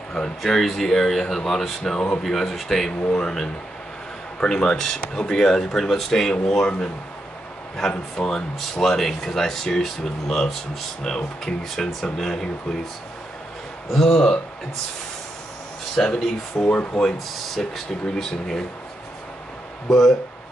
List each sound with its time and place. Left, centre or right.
0.1 s speech: centre
3.1 s speech: centre
7.9 s speech: left
8.5 s speech: centre
13.9 s speech: centre
16.0 s speech: centre
16.6 s speech: left
17.6 s speech: centre
19.9 s speech: centre